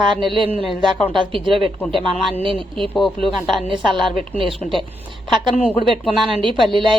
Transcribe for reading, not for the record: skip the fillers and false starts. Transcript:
6 నెలలు 8 నెలల దాకా ఉంటుంది ఫ్రిడ్జ్లో పెట్టుకుంటే. మనం అన్ని ఈ పోపులు గంట అన్ని చల్లారి పెట్టుకుని వేసుకుంటే. పక్కన మూకుడు పెట్టుకున్నానండి. పల్లీలు.